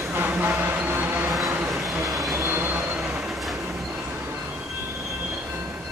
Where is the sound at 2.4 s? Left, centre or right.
Right.